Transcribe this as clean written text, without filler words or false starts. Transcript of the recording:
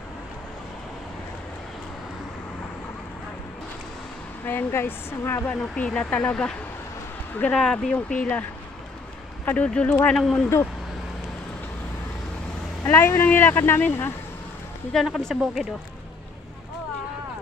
Ayan guys, ang haba ng pila talaga. Grabe yung pila. Kaduduluhan ng mundo. Ang layo ng nilakad namin ha. Dito na kami sa bukid oh.